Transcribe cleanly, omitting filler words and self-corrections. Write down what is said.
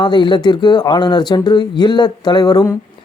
இல்லத்திற்கு ஆளுநர் சென்று இல்ல தலைவரும்.